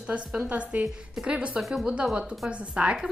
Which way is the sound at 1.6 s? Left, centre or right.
Centre.